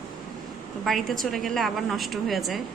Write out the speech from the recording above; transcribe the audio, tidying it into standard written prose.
তো বাড়িতে চলে গেলে আবার নষ্ট হয়ে যায়।